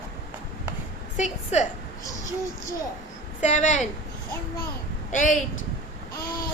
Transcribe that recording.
6, 7, 8.